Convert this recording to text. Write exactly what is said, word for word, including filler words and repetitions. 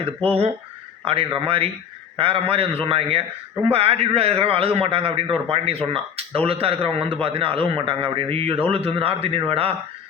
இது போகும் அப்படின்ற மாதிரி வேறு மாதிரி வந்து சொன்னாங்க. ரொம்ப ஆட்டிடியூடாக இருக்கிறவங்க அழுக மாட்டாங்க அப்படின்ற ஒரு பாயிண்ட்டையும் சொன்னான். தௌலத்தாக இருக்கிறவங்க வந்து பார்த்தீங்கன்னா அழுக மாட்டாங்க அப்படின்னு. ஐயோ, தௌலத் வந்து நார்த் இந்தியன் வேடா.